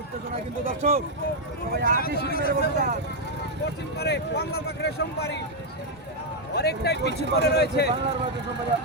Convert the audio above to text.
উত্তেজনা কিন্তু দর্শক, সবাই আটি সিঁড়ি মেরে বসে থাক। পশ্চিম পারে বাংলার বাঘ রেশম বাড়ি অনেকটাই পিছিয়ে পড়ে রয়েছে। বাংলার বাঘ রেশম বাড়ি।